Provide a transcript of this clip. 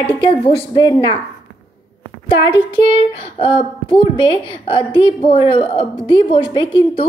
Article বসবে না। তারিখের পূর্বে দি বসবে, কিন্তু।